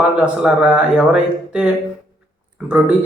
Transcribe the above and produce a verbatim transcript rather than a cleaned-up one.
వాళ్ళు అసలు ఎవరైతే ప్రొడ్యూస్.